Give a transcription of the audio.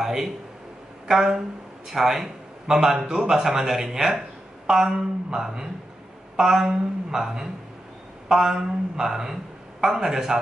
Kang cai. Membantu bahasa Mandarinnya pang mang, pang mang, pang mang. Pang nada 1.